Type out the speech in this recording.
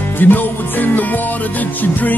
You know what's in the water that you drink.